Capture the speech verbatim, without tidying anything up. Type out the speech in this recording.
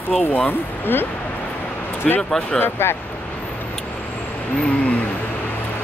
A little warm. Mm-hmm. These are fresher. They're fresh. Mmm.